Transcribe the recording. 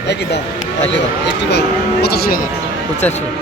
একই দাম। একই দাম। 85, 85,000। 85।